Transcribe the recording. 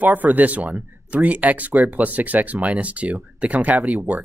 Far for this one, 3x squared plus 6x minus 2, the concavity works.